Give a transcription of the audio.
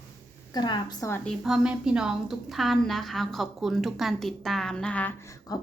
กราบสวัสดีพ่อแม่พี่น้องทุกท่านนะคะ ขอบคุณทุกการติดตามนะคะขอบ